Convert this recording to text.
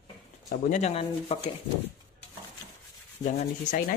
Sabunnya jangan pakai, jangan disisain.